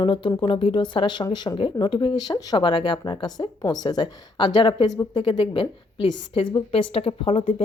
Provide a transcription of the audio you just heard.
নতুন কোনো ভিডিও ছাড়ার সঙ্গে সঙ্গে নোটিফিকেশান সবার আগে আপনার কাছে পৌঁছে যায়। আর যারা ফেসবুক থেকে দেখবেন, প্লিজ ফেসবুক পেজটাকে ফলো দিবেন।